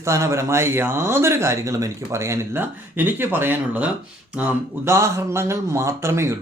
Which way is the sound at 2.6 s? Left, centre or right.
Right.